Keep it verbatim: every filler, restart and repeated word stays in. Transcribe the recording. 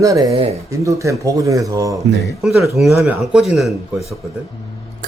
옛날에 윈도우 텐 버그 중에서 네. 컴퓨터를 종료하면 안 꺼지는 거 있었거든.